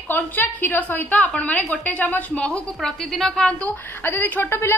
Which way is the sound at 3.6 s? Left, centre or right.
Left.